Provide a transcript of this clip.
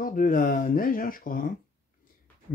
De la neige, hein, je crois. Hein.